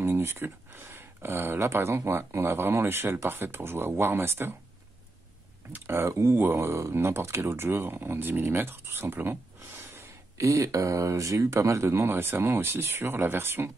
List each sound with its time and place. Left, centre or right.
0.0 s speech: right
5.7 s speech: right